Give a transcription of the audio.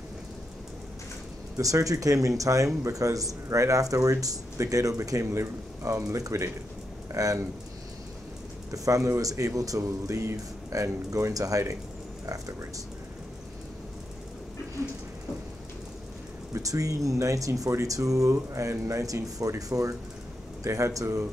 The surgery came in time because right afterwards the ghetto became liquidated and the family was able to leave and go into hiding afterwards. Between 1942 and 1944, they had to